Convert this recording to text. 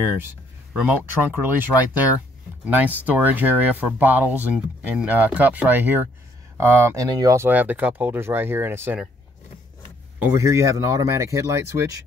Mirrors. Remote trunk release right there. Nice storage area for bottles and cups right here. And then you also have the cup holders right here in the center. Over here you have an automatic headlight switch.